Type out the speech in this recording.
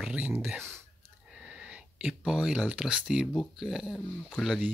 Orrende. E poi l'altra steelbook è quella di